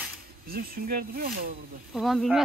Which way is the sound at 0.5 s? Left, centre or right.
Right.